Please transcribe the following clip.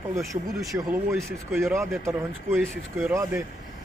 Що, будучи головою сільської ради Таргонської сільської ради.